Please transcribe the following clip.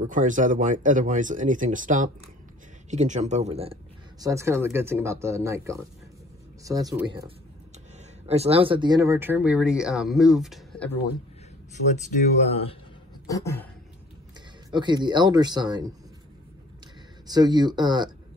Requires otherwise anything to stop. He can jump over that. So that's kind of the good thing about the Nightgaunt. So that's what we have. All right, so that was at the end of our turn. We already moved everyone. So let's do, okay, the Elder Sign. So you